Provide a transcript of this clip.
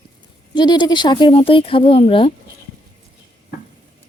যদি এটাকে শাকের মতোই খাবো আমরা।